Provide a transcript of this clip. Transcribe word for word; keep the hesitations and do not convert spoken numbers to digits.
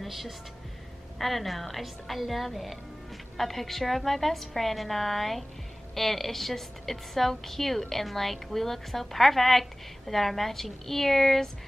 It's just, I don't know, I just, I love it. A picture of my best friend and I, and it's just, it's so cute, and like, we look so perfect. We got our matching ears.